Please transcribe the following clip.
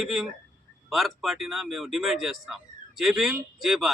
భీమ్ భారత్ పార్టీన మేము డిమాండ్ చేస్తున్నాం. జై భీమ్, జై భారత్.